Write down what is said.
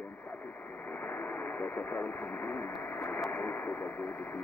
Welcher Teil von Ihnen.